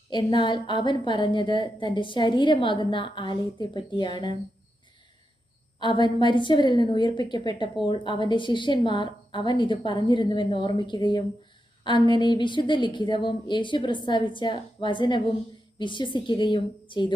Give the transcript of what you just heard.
എന്നാൽ അവൻ പറഞ്ഞത് തന്റെ ശരീരമാകുന്ന ആലയത്തെ പറ്റിയാണ്. അവൻ മരിച്ചവരിൽ നിന്ന് ഉയർപ്പിക്കപ്പെട്ടപ്പോൾ അവന്റെ ശിഷ്യന്മാർ അവൻ ഇത് പറഞ്ഞിരുന്നുവെന്ന് ഓർമ്മിക്കുകയും അങ്ങനെ വിശുദ്ധ ലിഖിതവും യേശു പ്രസ്താവിച്ച വചനവും വിശ്വസിക്കുകയും ചെയ്തു.